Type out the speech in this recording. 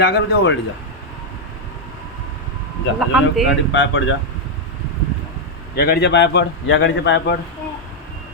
अगरबत्ती ओवाळली जा जा. लांब ते. गाडी पाया पड जा. या गाडीच्या पाया पड, या गाडीच्या पाया पड.